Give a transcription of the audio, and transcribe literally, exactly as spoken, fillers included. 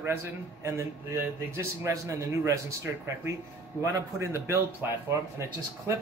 Resin and the, the, the existing resin and the new resin stirred correctly. We want to put in the build platform, and it just clips.